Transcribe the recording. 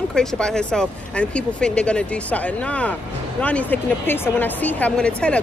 Croatia by herself and people think they're gonna do something. Nah, Lani's taking a piss, and when I see her, I'm gonna tell her.